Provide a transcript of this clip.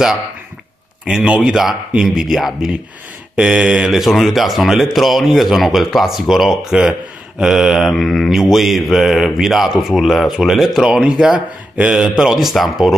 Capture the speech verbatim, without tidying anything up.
E novità invidiabili. Eh, le sonorità sono elettroniche, sono quel classico rock ehm, new wave virato sul, sull'elettronica, eh, però di stampo.